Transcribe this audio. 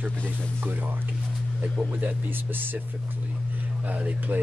Interpretation of good hockey. Like, what would that be specifically? They play.